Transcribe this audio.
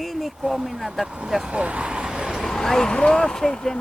Комина да куди хочеш. А й грошей же.